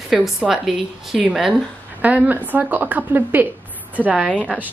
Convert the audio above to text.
Feel slightly human. So I got a couple of bits today at